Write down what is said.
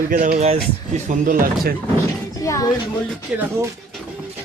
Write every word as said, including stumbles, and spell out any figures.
দেখো গাইস, কি সুন্দর লাগছে। মল্লিককে দেখো।